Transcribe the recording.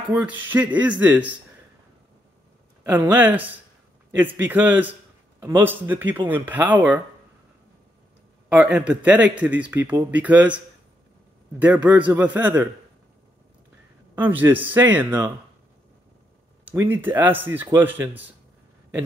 Backward shit is this? Unless it's because most of the people in power are empathetic to these people because they're birds of a feather. I'm just saying, though. We need to ask these questions. And